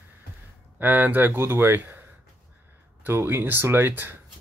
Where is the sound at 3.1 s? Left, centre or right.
Right.